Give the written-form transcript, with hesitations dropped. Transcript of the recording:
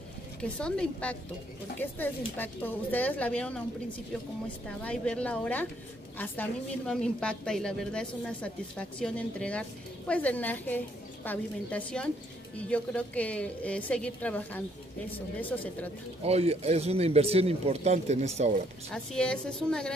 Que son de impacto, porque esta es de impacto. Ustedes la vieron a un principio cómo estaba y verla ahora hasta a mí misma me impacta, y la verdad es una satisfacción entregar pues drenaje, pavimentación, y yo creo que seguir trabajando, de eso se trata. Hoy es una inversión importante en esta obra. Pues. Así es, es una gran